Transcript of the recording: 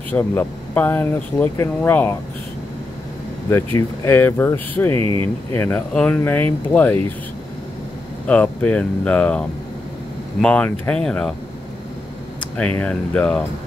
Some of the finest looking rocks that you've ever seen in an unnamed place up in Montana. And